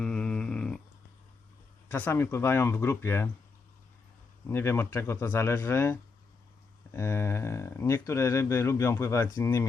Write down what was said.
Czasami pływają w grupie. Nie wiem, od czego to zależy. Niektóre ryby lubią pływać z innymi.